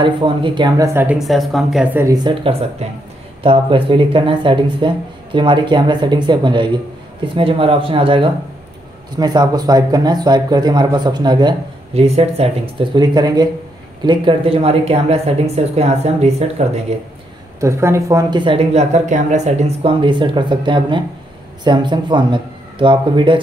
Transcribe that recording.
हमारी फ़ोन की camera settings है उसको हम कैसे रीसेट कर सकते हैं। तो आपको इस पर क्लिक करना है सेटिंग्स पे, तो हमारी कैमरा सेटिंग्स से ओपन जाएगी। तो इसमें जो हमारा ऑप्शन आ जाएगा, इसमें से आपको स्वाइप करना है। स्वाइप करते ही हमारे पास ऑप्शन आ गया रीसेट सेटिंग्स, तो इस पर क्लिक करेंगे। क्लिक करते जो हमारी कैमरा सेटिंग्स है उसको यहाँ से हम रीसेट कर देंगे। तो इस पर फ़ोन की सेटिंग जाकर कैमरा सेटिंग्स को हम रीसेट कर सकते हैं अपने सैमसंग फ़ोन में। तो आपको वीडियो।